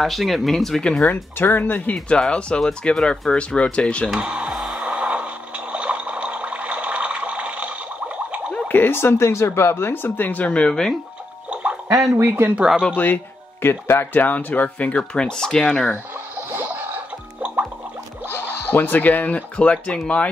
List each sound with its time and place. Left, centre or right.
0.0 s speech: centre
1.1 s speech: left
2.0 s speech: centre
4.2 s speech: centre
4.5 s a sound: centre
8.6 s speech: left
10.5 s speech: centre
11.5 s a sound: right
12.2 s speech: right
12.9 s speech: left
14.1 s speech: left
16.5 s a sound: right
18.3 s speech: left